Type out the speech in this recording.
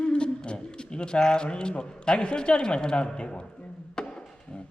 예, 이거 다 어느 정도 자기 쓸 자리만 해놔도 되고. 예.